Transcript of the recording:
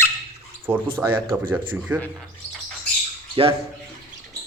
Forpus ayak kapacak çünkü. Gel.